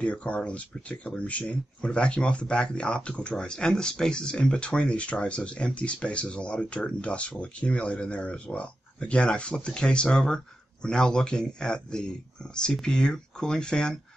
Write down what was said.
Card on this particular machine. I'm going to vacuum off the back of the optical drives and the spaces in between these drives. Those empty spaces, a lot of dirt and dust will accumulate in there as well. Again, I flipped the case over. We're now looking at the CPU cooling fan.